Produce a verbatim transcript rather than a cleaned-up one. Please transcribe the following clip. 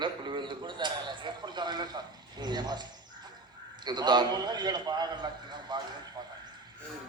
పులివెందుల ఎప్పుడు జరగలేదు సార్. ఎప్పుడు జరగలేదు సార్. ఇంత దారుణం. మామూలుగా ఈడ బాగా లక్షణంగా బాగా చేసిపోతారు.